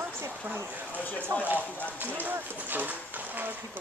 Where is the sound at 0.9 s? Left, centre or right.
Left.